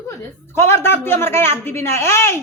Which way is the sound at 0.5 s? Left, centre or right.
Left.